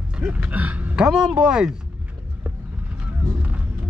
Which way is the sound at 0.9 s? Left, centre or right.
Right.